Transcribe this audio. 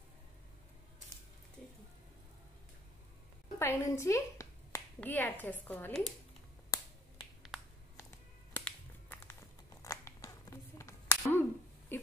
పైనుంచి గీ యాడ్ చేసుకోవాలి.